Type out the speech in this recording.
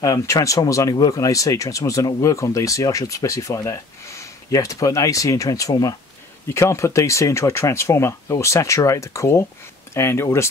Transformers only work on AC, transformers do not work on DC, I should specify that. You have to put an AC in transformer. You can't put DC into a transformer, it will saturate the core and it will just